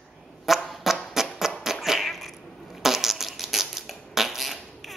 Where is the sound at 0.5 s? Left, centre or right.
Centre.